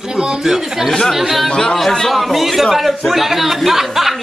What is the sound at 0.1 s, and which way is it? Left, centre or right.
Speech, right.